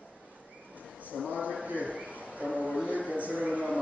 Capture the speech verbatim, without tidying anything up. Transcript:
ಸಮಾಜಕ್ಕೆ ತಮ್ಮ ಒಳ್ಳೆಯ ಕೆಲಸಗಳನ್ನು.